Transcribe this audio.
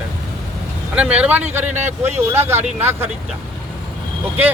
અને મહેરબાની કરીને કોઈ ઓલા ગાડી ના ખરીદતા, ઓકે.